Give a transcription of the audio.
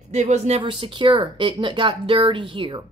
It was never secure. It got dirty here.